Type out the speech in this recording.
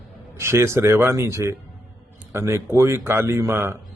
શેષ રહેવાની છે અને કોઈ કાલીમાં.